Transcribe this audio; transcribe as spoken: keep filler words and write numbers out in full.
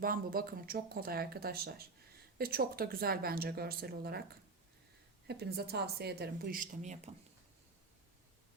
Bambu bakımı çok kolay arkadaşlar. Ve çok da güzel bence görsel olarak. Hepinize tavsiye ederim, bu işlemi yapın.